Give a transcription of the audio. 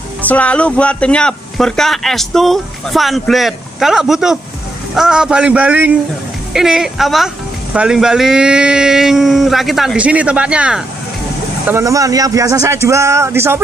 Selalu buat timnya Berkah S2 Fun Blade. Kalau butuh baling-baling ini apa? Baling-baling rakitan di sini tempatnya. Teman-teman yang biasa saya jual di Shopee.